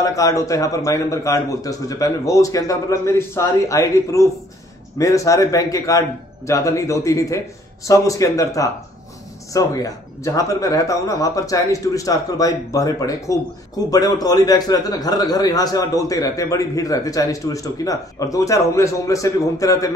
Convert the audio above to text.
वाला कार्ड होता है यहाँ पर, my number card बोलते हैं उसको जापान में, वो उसके अंदर मतलब मेरी सारी आईडी प्रूफ, मेरे सारे बैंक के कार्ड, ज्यादा नहीं 2-3 ही थे, सब उसके अंदर था, सब गया। जहां पर मैं रहता हूँ ना, वहां पर चाइनीज टूरिस्ट आजकल भाई भरे पड़े, खूब खूब बड़े वो ट्रॉली बैग्स रहते हैं ना, घर घर यहाँ से वहां डोलते रहते हैं, बड़ी भीड़ रहती है चाइनीज टूरिस्टों की ना। और 2-4 होमलेस से भी घूमते रहते हैं।